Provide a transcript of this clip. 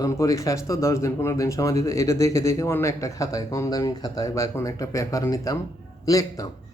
যখন পরীক্ষা আসতো 10 দিন 15 দিন সময় দিত, এটা দেখে দেখে অন্য একটা খাতায়, কম দামি খাতায় বা কোনো একটা পেপার নিতাম, লিখতাম।